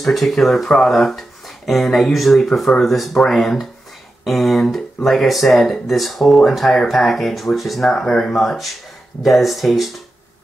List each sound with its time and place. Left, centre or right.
0.0 s speech: centre